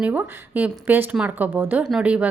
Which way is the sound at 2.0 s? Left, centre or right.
Centre.